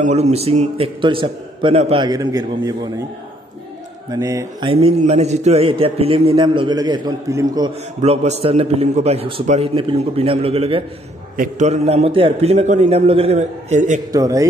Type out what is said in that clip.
Ngoluk Mising actor hisapé na pa agerém gerbomyébo nai. Mane, I mean, mane jitu এতিয়া film inam loge loge ekhon film ko blockbuster né film ko ba super hit né film ko binam loge loge actor namote aru film ekhon inam loge loge actor ai.